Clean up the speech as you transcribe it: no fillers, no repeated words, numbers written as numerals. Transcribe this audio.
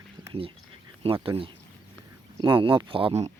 นี่งัวตัวนี้ งัวผอม